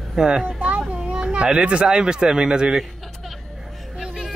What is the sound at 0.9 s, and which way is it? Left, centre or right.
Speech, centre.